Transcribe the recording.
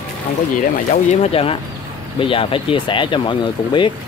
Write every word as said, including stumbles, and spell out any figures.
Không có gì để mà giấu giếm hết trơn á. Bây giờ phải chia sẻ cho mọi người cùng biết.